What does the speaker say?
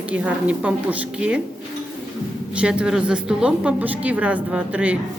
Такі гарні пампушки. Четверо за столом пампушків. Раз, два, три.